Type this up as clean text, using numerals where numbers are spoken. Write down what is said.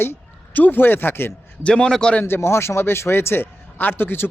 চুপ হয়ে থাকেন, যে মনে করেন যে মহাসমাবেশ হয়েছে আর তো কিছু।